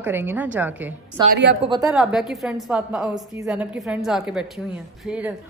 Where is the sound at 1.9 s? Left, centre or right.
Centre.